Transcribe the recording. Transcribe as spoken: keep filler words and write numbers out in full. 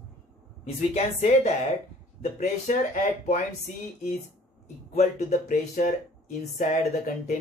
Means we can say that the pressure at point C is equal to the pressure inside the container.